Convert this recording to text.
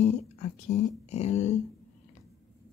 Y aquí el